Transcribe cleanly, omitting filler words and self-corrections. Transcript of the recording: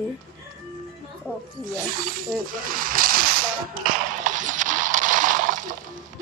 โซเฟีย